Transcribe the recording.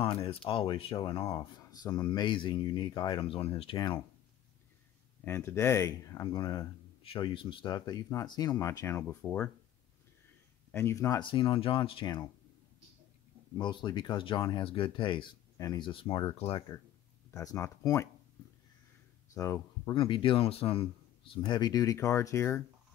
John is always showing off some amazing, unique items on his channel. And today I'm going to show you some stuff that you've not seen on my channel before and you've not seen on John's channel. Mostly because John has good taste and he's a smarter collector. That's not the point. So we're going to be dealing with some heavy duty cards here.